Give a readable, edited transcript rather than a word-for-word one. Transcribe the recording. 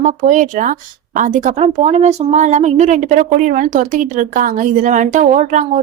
போயிடுறான். அதுக்கப்புறம் போனவே சும்மா இல்லாம இன்னும் 2 பேரை கூட்டிடுவான்னு துரத்திக்கிட்டு இருக்காங்க. இதுல வந்துட்டு ஓடுறாங்க.